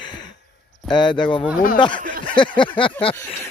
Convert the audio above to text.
এই দেখো মুন্ডা।